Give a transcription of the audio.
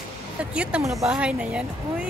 Cute ng mga bahay na yan. Uy.